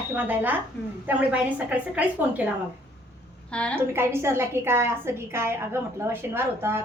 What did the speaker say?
राखी बांधायला, त्यामुळे बाईने सकाळी सकाळीच फोन केला मग. हा ना. तुम्ही काय विसरला की काय, असं की काय? अगं म्हटलं शनिवार होता.